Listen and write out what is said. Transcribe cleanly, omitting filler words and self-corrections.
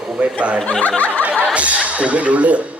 กูไม่ปานี กูไม่รู้เรื่อง